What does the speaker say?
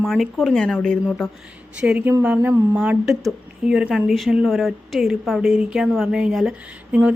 മണിക്കൂർ ഞാൻ അവിടെ ഇരുന്നു കേട്ടോ. ശരിക്കും പറഞ്ഞാൽ മടുത്തു. ഈ ഒരു കണ്ടീഷനിൽ ഒരൊറ്റ ഇരിപ്പ് അവിടെ ഇരിക്കുക എന്ന് പറഞ്ഞു കഴിഞ്ഞാൽ നിങ്ങൾക്ക്.